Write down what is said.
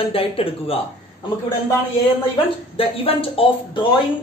ആയിട്ട് എടുക്കുക. നമുക്കിവിടെ എന്താണ് എ എന്ന event? The event of drawing.